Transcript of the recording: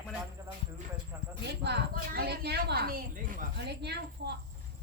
ตันกำลังถือเป็นสังกะสี เล็กบ่เอาเล็กเงี้ยบ่ เอาเล็กเงี้ยเคาะ